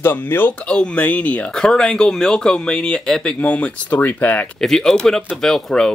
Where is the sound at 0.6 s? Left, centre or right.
Centre.